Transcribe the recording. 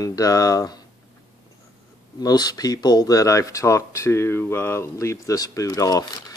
And most people that I've talked to leave this boot off.